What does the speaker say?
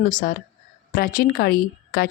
नुसार प्राचीन काळी.